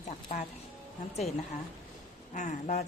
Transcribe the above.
จากปลา น้ำจืดนะคะ เรา